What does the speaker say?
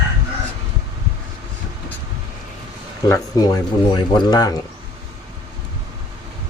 หลักหน่วยหน่วยบนล่าง